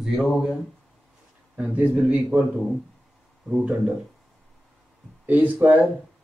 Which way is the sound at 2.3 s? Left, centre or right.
Right.